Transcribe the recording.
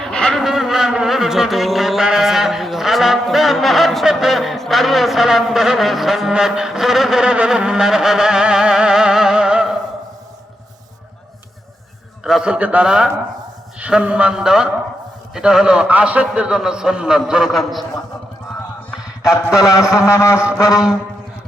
হাবিবুল্লাহ নূর যত নবীকে তারা কাছাকাছি যাচ্ছি সালাম দেয় তত মহব্বতে দাঁড়িয়ে সালাম দেওয়া সুন্নাত। জোরে জোরে বলুন মারহাবা। রাসূলকে তারা সম্মান দেওয়া এটা হলো আশেকদের জন্য সুন্নাত। জোরে কোন সুবহানাল্লাহ। একদল আছে নামাজ পড়ে।